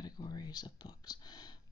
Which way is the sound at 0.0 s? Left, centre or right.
Centre.